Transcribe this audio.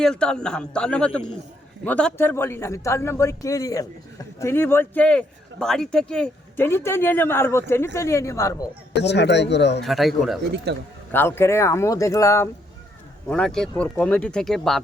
তার নাম হয়তো মোদাত্তের বলি না আমি, তার নাম বলি কেরিয়েল। তিনি বলছে বাড়ি থেকে টেনে টেনে এনে মারবো, টেনে টেনে এনে মারবো, ছাঁটাই করা হবে। ছাঁটাই করে। কালকেরে আমিও দেখলাম ওনাকে কোর কমিটি থেকে বাদ।